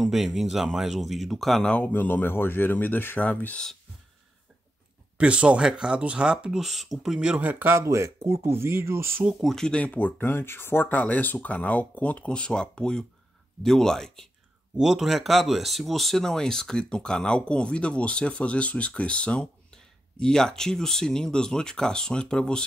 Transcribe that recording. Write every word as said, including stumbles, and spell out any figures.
Bem-vindos a mais um vídeo do canal. Meu nome é Rogério Almeida Chaves. Pessoal, recados rápidos. O primeiro recado é: curta o vídeo, sua curtida é importante, fortalece o canal, conto com seu apoio, dê o like. O outro recado é: se você não é inscrito no canal, convido você a fazer sua inscrição e ative o sininho das notificações para você.